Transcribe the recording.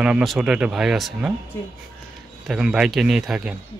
আপনার ছোট একটা ভাই আছে না? জি। তো এখন ভাইকে নিয়ে থাকেন?